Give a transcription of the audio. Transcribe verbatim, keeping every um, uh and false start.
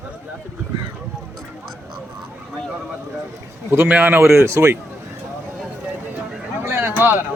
புதுமையான ஒரு சுவை.